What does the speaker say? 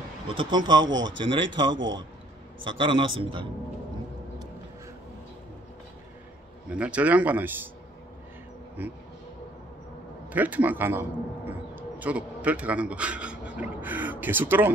워터펌프하고 제너레이터하고 싹 깔아 놨습니다. 맨날 저 양반은 응? 벨트만 가나. 저도 벨트 가는 거 계속 들어오네.